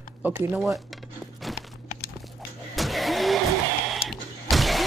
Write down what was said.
Okay, you know what?